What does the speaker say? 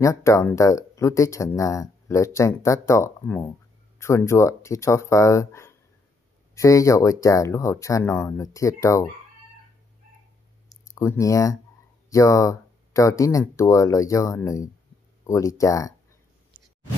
Nyob rau ntawm lub teb chaws Nga, lawv tseem tab tom mus tshuaj ntsuam thiab tshob fawb seb yog ua cas lub hauv tshaj no nws thiaj raug kub hnyiab, yog raug tib neeg tua los yog nws ua li cas.